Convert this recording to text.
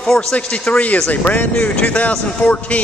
463 is a brand new 2014.